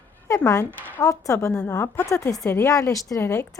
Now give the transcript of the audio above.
Hemen alt tabanına patatesleri yerleştirerek.